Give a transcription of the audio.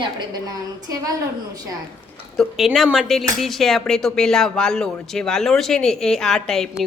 આપણે બનાવવાનું છે વાલોરનું શાક. તો એના માટે લીધી છે આપણે તો પહેલાં વાલોળ. જે વાલોળ છે ને એ આ ટાઈપની.